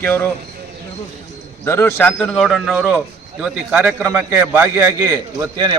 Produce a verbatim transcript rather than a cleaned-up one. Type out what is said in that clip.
ಅವರು, ದರೂರ್ ಶಾಂತನಗೌಡನವರು ಇವತ್ತು ಈ ಕಾರ್ಯಕ್ರಮಕ್ಕೆ ಭಾಗಿಯಾಗಿ ಇವತ್ತೇನು.